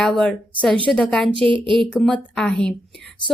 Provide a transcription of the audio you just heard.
यावर संशोधकांचे एकमत आहे.